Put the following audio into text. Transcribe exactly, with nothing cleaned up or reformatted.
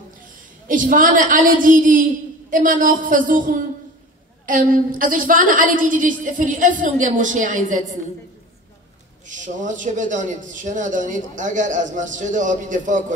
Ich warne alle die, die immer noch versuchen, ähm, also ich warne alle die, die sich für die Öffnung der Moschee einsetzen. شما چه بدانید چه ندانید، اگر از مسجد آبی دفاع.